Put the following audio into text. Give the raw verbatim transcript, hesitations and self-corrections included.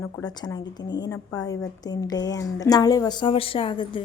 ಕೂಡ ಚೆನ್ನಾಗಿದ್ದೀನಿ. ಏನಪ್ಪ ಇವತ್ತಿನ ಡೇ ಅಂದರೆ, ನಾಳೆ ಹೊಸ ವರ್ಷ ಆಗೋದ್ರಿಂದ.